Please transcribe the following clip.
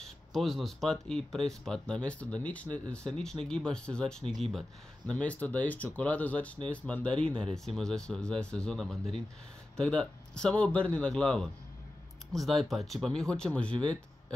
Pozno spat, idi prej spat. Namesto da se nič ne gibaš, se začni gibati. Namesto da ješ čokolado, začni jest mandarine, recimo, zdaj je sezona mandarin. Tako da, samo obrni na glavo. Zdaj pa, če pa mi hočemo živeti.